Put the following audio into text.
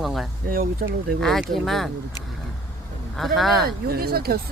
건가요? 예, 여기 잘라도 되고. 아, 여기 잘라도 걔만? 되고, 이렇게. 아하. 그러면 여기서.